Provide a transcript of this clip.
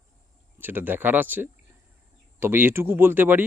সেটা দেখার আছে। তবে এটুকু বলতে পারি।